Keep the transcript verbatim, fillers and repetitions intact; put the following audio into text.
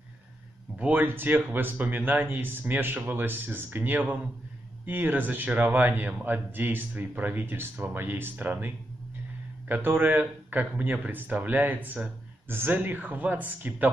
Боль тех воспоминаний смешивалась с гневом и разочарованием от действий правительства моей страны, которое, как мне представляется, залихватски.